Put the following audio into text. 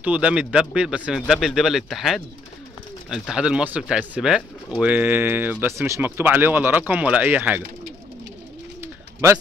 ده متدبل، بس متدبل دبل الاتحاد المصري بتاع السباق، وبس مش مكتوب عليه ولا رقم ولا اي حاجة. بس.